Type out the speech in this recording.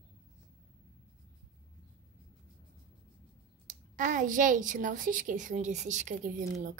Ah, gente, não se esqueçam de se inscrever no meu